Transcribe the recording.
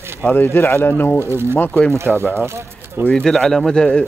هذا يدل على أنه ماكو أي متابعة، ويدل على مدى.